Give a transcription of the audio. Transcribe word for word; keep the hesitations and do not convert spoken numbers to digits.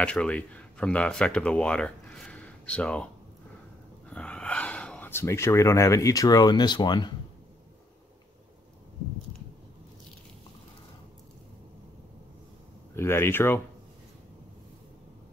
Naturally from the effect of the water. So uh, let's make sure we don't have an Ichiro in this one. Is that Ichiro?